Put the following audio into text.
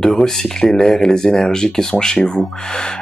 De recycler l'air et les énergies qui sont chez vous.